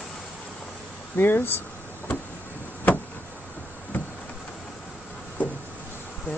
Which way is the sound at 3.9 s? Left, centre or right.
Left.